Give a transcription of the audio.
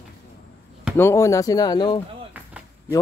Nung una, sina ano,